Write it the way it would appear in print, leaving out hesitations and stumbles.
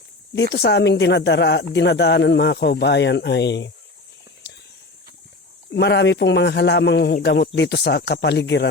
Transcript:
Dito sa aming dinadaanan, mga kaubayan, ay marami pong mga halamang gamot dito sa kapaligiran.